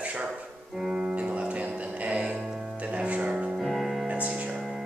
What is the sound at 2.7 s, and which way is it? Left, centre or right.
Music, right.